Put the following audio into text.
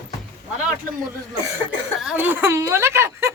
मला वाटलं मुलंच नको. मुलं का?